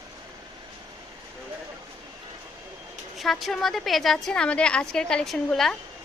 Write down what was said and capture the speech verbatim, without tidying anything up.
সাতশোর মধ্যে পেয়ে যাচ্ছেন আমাদের আজকের কালেকশনগুলা।